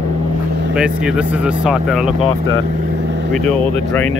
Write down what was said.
Basically, this is the site that I look after. We do all the drainage.